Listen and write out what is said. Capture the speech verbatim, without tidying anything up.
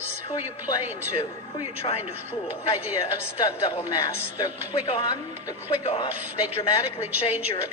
Who are you playing to? Who are you trying to fool? Idea of stunt double masks. They're quick on, they're quick off. They dramatically change your